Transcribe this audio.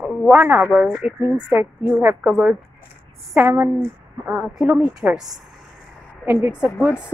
1 hour, it means that you have covered 7 kilometers, and it's a good.